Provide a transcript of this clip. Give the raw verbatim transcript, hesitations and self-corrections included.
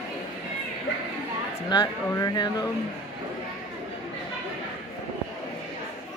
It's not owner handled.